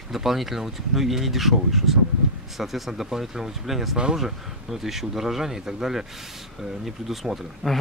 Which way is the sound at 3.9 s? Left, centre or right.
Centre.